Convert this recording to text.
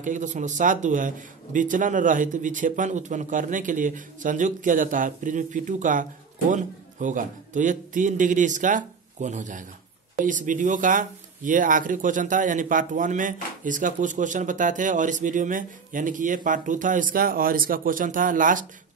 1.72 है, विचलन रहित विक्षेपण उत्पन्न करने के लिए संयुक्त किया जाता है, प्रिज्म P2 का कोण होगा, तो ये 3 डिग्री इसका कोण हो जाएगा। तो इस वीडियो का ये आखिरी क्वेश्चन था, यानी पार्ट 1 में इसका कुछ क्वेश्चन बताए थे और इस वीडियो में यानी कि ये पार्ट 2 था इसका, और इसका क्वेश्चन था लास्ट।